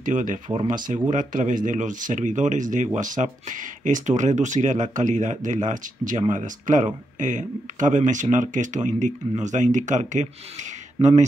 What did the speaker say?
De forma segura a través de los servidores de WhatsApp. Esto reducirá la calidad de las llamadas. Claro, cabe mencionar que esto nos da a indicar que no.